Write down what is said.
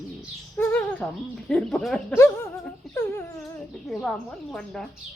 ขำพี่เปิด ที่ว่าม่วนๆนะ